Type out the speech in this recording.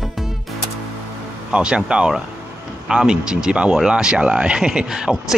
好像到了，阿敏紧急把我拉下来。嘿嘿，哦，这。